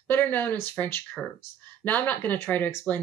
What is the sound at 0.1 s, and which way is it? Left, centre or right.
Speech, left.